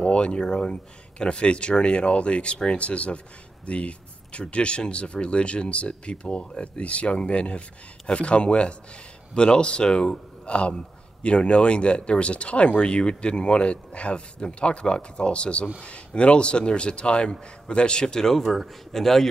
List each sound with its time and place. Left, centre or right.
0.0 s speech: left
6.8 s a man's voice: left
18.0 s speech: centre